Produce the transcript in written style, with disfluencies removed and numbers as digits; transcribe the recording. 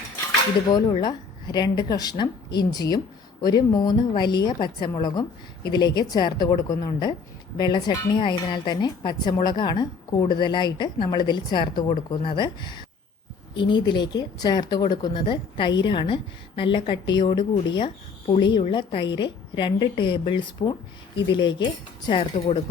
ഇതുപോലുള്ള 2 കഷ്ണം ഇഞ്ചിയും ഒരു 3 വലിയ പച്ചമുളകും ഇതിലേക്ക് ചേർത്ത് കൊടുക്കുന്നുണ്ട്. വെള്ള ചട്നി ആയതിനാൽ തന്നെ പച്ചമുളകാണ് കൂടുതലായിട്ട് നമ്മളിതിൽ ചേർത്ത് കൊടുക്കുന്നത്. ഇനി ഇതിലേക്ക് ചേർത്ത് കൊടുക്കുന്നത് തൈരാണ്. നല്ല കട്ടിയോട് കൂടിയ പുളിയുള്ള തൈര് 2 ടേബിൾ സ്പൂൺ ഇതിലേക്ക് ചേർത്ത് കൊടുക്കും.